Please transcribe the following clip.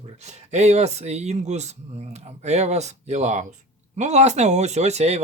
Ейвас, Інгус, Евас і Лагус. Ну, власне, ось Ейвас.